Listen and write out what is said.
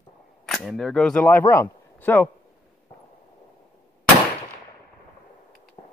And there goes the live round. So.